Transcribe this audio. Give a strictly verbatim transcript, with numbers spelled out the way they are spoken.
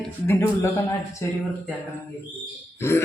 ഇതിന്റെ ഉള്ളൊക്കെ ഒന്ന് അടിച്ചൊരു വൃത്തിയാക്കണം കരുതി.